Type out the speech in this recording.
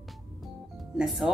Na